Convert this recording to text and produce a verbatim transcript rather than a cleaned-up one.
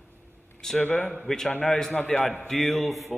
servo, which I know is not the ideal for.